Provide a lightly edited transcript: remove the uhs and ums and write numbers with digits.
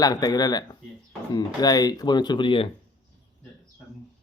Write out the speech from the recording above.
ล่างแตกอยู่แล้วแหละ โอเค จะได้ขบวนมันชนพอดีไง เดี๋ยวแป๊บนึง